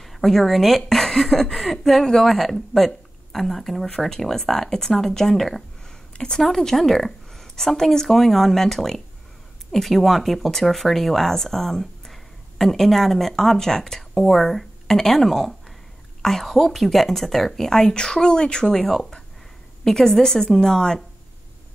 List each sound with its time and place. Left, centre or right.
0.0 s a woman's voice: centre
6.1 s speech: left
6.4 s a woman's voice: centre